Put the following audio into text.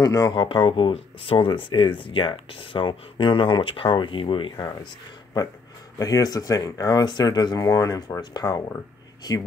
Don't know how powerful Solus is yet, so we don't know how much power he really has. But here's the thing, Alastor doesn't want him for his power. He